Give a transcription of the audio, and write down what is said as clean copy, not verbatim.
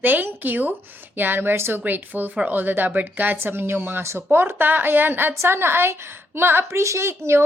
Thank you. Yan, we're so grateful for all the Dabarkads sa inyong mga suporta. Ayan, at sana ay ma-appreciate nyo.